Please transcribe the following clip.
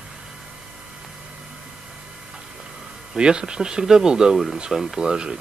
Но я, собственно, всегда был доволен своим положением.